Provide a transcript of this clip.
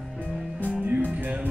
You can.